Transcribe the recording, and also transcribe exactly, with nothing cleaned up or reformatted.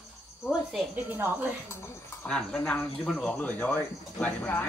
โอ้ยเสพด้วยพี่น้องเลย นั่นก็นั่งที่มันออกเลยย้อยอะไรมัน